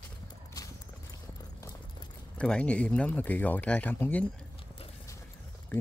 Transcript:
Cái bẫy này im lắm mà kỳ gọi tay thăm không dính.